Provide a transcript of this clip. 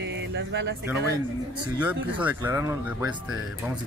Las balas. Yo no voy, si yo empiezo a declarar, no les voy, vamos a